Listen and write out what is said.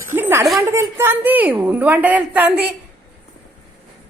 నీకు నడువంట తెలుస్తుంది, ఉండు వంట తెలుస్తుంది.